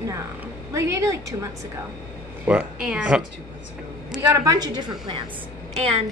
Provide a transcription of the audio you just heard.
No, like maybe like 2 months ago. What? And 2 months ago. We got a bunch of different plants. And